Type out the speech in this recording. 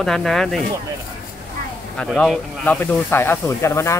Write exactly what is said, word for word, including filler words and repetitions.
นั้นนะนี่ อ่ะเดี๋ยวเราเราไปดูสายอสูรกันว่าหน้า